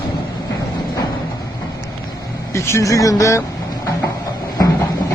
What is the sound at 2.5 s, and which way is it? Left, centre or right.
Speech, left.